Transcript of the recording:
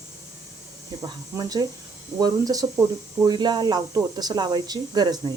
हे पहा, म्हणजे वरून जसं पोळीला लावतो तसं लावायची गरज नाही.